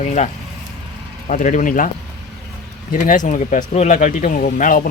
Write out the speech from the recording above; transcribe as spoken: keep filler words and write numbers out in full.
ஓகேங்களா? பார்த்து ரெடி பண்ணிக்கலாம். இருங்க, உங்களுக்கு இப்போ ஸ்க்ரூ எல்லாம் கழட்டிட்டு உங்களுக்கு மேலே ஓப்பன்.